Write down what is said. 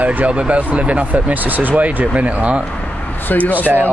A job. We're both living off at Mrs. wage at the minute, like. So you're not Stay at